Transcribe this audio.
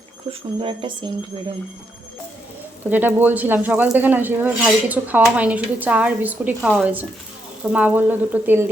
খুব সুন্দর একটা সেন্ট বেরোয়। তো যেটা বলছিলাম, সকাল থেকে না সেভাবে ভারী কিছু খাওয়া হয়নি, শুধু চা আর বিস্কুটই খাওয়া হয়েছে। তো মা বললো দুটো তেল।